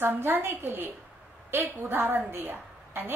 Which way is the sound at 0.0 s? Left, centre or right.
Right.